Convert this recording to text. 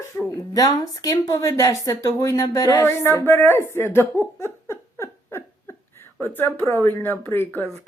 Да, з ким поведешся, того й То й наберешся. Наберешся. Да. Оце правильна приказка.